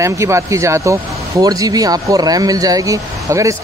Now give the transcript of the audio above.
RAM की बात की जाए तो 4 GB आपको रैम मिल जाएगी। अगर इस